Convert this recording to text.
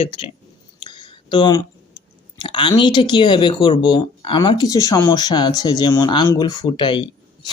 ক্ষেত্রে। তো আমি এটা কীভাবে করব? আমার কিছু সমস্যা আছে, যেমন আঙ্গুল ফুটাই।